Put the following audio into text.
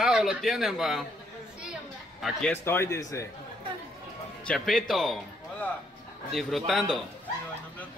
Lo tienen, va. Aquí estoy, dice. Chepito. Hola. Disfrutando.